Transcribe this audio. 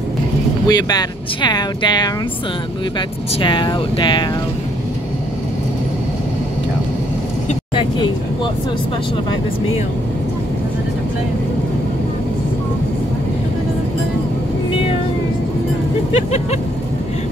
We about to chow down, son. We about to chow down. Becky, what's so special about this meal? No.